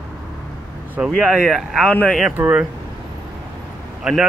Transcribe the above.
So we out here, Alna Emperor, another.